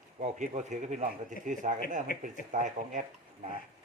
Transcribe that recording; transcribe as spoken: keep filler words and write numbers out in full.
เว่าผิดบ่ถือกับพี่น้องก็จะถือสากันเด้อมันเป็นสไตล์ของแอดนะ